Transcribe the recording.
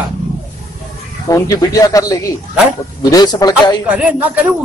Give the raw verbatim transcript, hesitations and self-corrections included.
तो उनकी बिटिया कर लेगी, विदेश से पढ़ के आई। करे ना करे।